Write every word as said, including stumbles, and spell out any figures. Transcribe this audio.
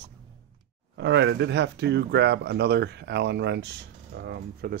All right, I did have to grab another Allen wrench um, for this.